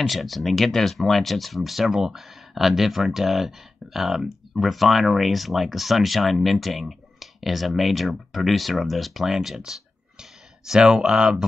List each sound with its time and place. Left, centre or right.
0.0 s speech: centre
9.6 s clicking: centre
10.9 s speech: centre